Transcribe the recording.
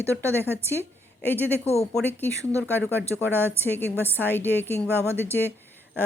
ভিতরটা দেখাচ্ছি। এই যে দেখো উপরে কি সুন্দর কারুকার্য করা আছে, কিংবা সাইডে, কিংবা আমাদের যে।